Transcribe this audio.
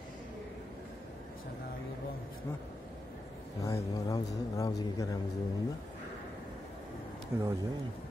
Mayli, Ravzaga kiramiz unda. Iloji yo'q.